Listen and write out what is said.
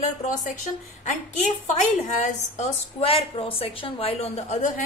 Cross section and K file has a square cross section, while on the other hand